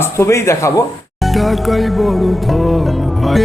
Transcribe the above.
বাস্তবেই দেখাবো। টাকাই বড় ধন।